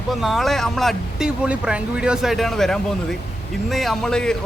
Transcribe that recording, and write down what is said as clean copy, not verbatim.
അപ്പോൾ നാളെ നമ്മൾ അടിപൊളി പ്രാങ്ക് വീഡിയോസ് ആയിട്ടാണ് വരാൻ പോകുന്നത്. ഇന്ന് നമ്മൾ